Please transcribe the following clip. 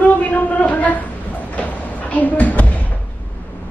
Minum dulu bentar.